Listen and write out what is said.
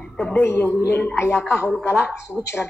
Gabdho iyo wiilal ayaa ka howlgala isugu jira.